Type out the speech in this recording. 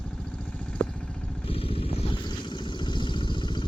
(no speech)